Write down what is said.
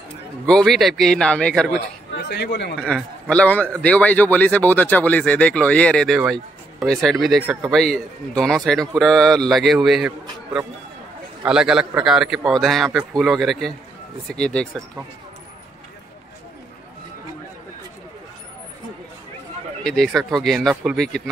गोभी टाइप के ही नाम है एकर कुछ। ये सही बोले। मतलब हम देव भाई जो बोलिस हे बहुत अच्छा बोलिस हे, देख लो ये रे देव भाई। अब ये साइड भी देख सकते हो भाई, दोनों साइड में पूरा लगे हुए हैं, पूरा अलग अलग प्रकार के पौधे हैं यहाँ पे फूल वगैरह के, जैसे कि देख सकते हो। ये देख सकते हो गेंदा फूल भी कितना।